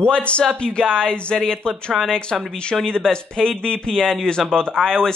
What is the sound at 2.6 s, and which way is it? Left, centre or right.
Speech, left.